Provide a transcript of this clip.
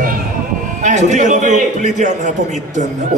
Så delar vi upp lite grann här på mitten.